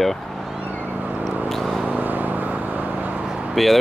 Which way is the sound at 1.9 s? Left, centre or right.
Right.